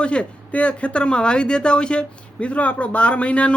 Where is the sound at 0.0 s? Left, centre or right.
Left.